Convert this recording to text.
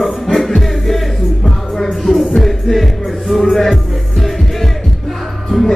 Mwen klere, si w pa wè m je w pete, mwen solèy, mwen klere. Tout.